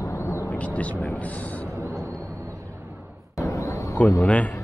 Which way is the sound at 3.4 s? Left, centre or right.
Left.